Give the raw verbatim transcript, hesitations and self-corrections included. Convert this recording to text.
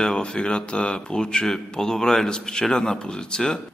в играта получи по-добра или спечели една позиция.